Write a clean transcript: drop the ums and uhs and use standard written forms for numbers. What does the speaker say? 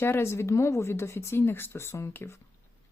Через відмову від офіційних стосунків.